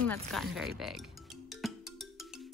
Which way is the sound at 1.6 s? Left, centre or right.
Centre.